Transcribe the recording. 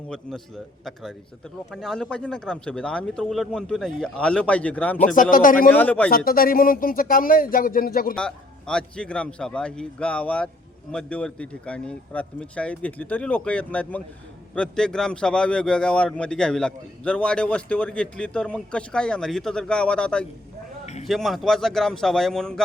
होत नसलं तक्रारीचं तर लोकांनी आलं पाहिजे ना ग्रामसभेत. आम्ही तर उलट म्हणतोय ना, आलं पाहिजे मग सत्ताधारी ग्रामसभेला, लोकांनी म्हणून आलं पाहिजे. सत्ताधारी म्हणून तुमचं काम नाही जनजागृती. आजची ग्रामसभा ही गावात मध्यवर्ती ठिकाणी प्राथमिक शाळेत घेतली तरी लोक येत नाहीत. मग प्रत्येक ग्रामसभा वेगवेगळ्या वार्डमध्ये घ्यावी लागते. जर वाड्या वस्तीवर घेतली तर मग कशी काय येणार? इथं जर गावात आता हे महत्त्वाचा ग्रामसभा आहे म्हणून.